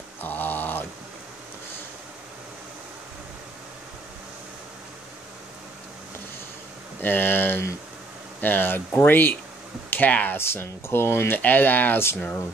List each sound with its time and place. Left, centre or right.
0.2 s a sound: left
7.0 s speech: left
10.3 s speech: left
11.3 s speech: left